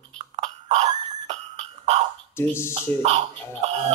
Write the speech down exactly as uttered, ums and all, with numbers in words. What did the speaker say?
This shit, I, I.